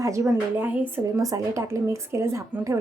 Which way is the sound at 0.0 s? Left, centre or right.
Right.